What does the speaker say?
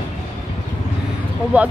Bawa.